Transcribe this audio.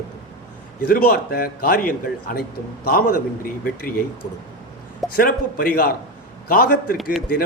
எதிர்பார்த்த காரியங்கள் அனைத்தும் தாமதமின்றி வெற்றியை கொடுக்கும். சிறப்பு பரிகாரம்: காகத்திற்கு தினம்.